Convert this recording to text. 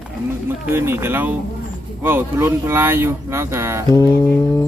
เมื่อคืนนี่ก็เรา เว้าทุรนทุรายอยู่แล้วก็